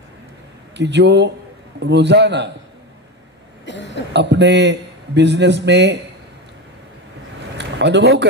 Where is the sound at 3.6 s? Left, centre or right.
Left.